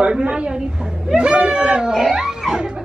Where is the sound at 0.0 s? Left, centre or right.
Right.